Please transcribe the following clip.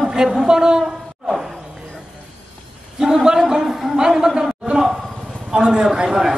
Facebook phano, chibuk bani mani makdam jotono onomeyo khai manai.